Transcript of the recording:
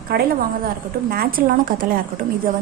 கடையில் வாங்குறதா இருக்கட்டும், நேச்சுரலான கத்தாழையாக இருக்கட்டும், இதை